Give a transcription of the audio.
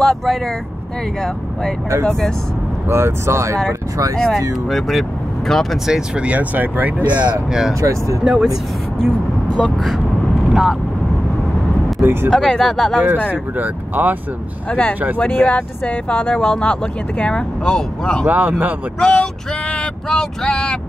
Lot brighter. There you go. Wait, when I focus. Outside, but it tries to. But it compensates for the outside brightness. Yeah. Yeah. It tries to. No, it's you look not. Makes it okay, that was better. Super dark. Awesome. Okay, what do you have to say, Father, while not looking at the camera? Oh, wow. Wow, not looking. Road trip, road trip.